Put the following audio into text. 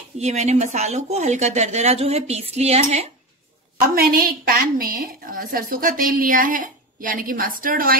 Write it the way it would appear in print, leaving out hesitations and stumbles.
ये मैंने मसालों को हल्का दरदरा जो है पीस लिया है। अब मैंने एक पैन में सरसों का तेल लिया है, यानी कि मस्टर्ड ऑयल।